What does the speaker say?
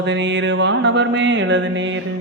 நீரு வானவர் மேலது நீரு.